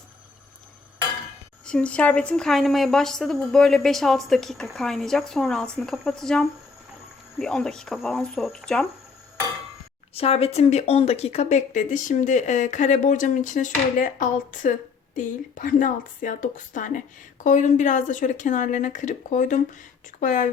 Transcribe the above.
Şimdi şerbetim kaynamaya başladı. Bu böyle 5-6 dakika kaynayacak. Sonra altını kapatacağım. Bir 10 dakika falan soğutacağım. Şerbetim bir 10 dakika bekledi. Şimdi kare borcamın içine şöyle 6 değil, pardon 6'sı ya 9 tane koydum. Biraz da şöyle kenarlarına kırıp koydum. Çünkü bayağı bir